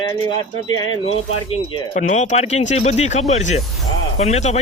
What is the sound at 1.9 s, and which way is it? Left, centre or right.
Speech, left.